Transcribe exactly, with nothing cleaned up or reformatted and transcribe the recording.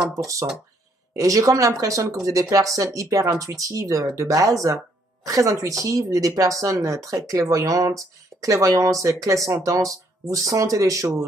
Pour cent. Et j'ai comme l'impression que vous êtes des personnes hyper intuitives de base, très intuitives, vous êtes des personnes très clairvoyantes, clairvoyance, clairsentience, vous sentez les choses.